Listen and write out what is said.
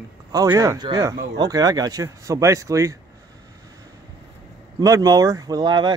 Oh yeah, yeah. Mower. Okay, I got you. So basically, mud mower with a live